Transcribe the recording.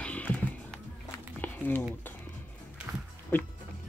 Вот.